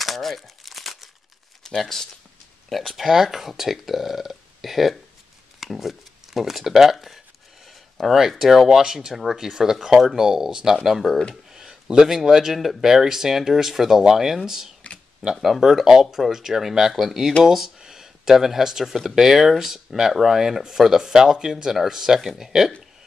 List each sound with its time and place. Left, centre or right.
0.0 s crumpling: centre
1.8 s speech: centre
3.0 s speech: centre
11.5 s a sound: centre
12.1 s speech: centre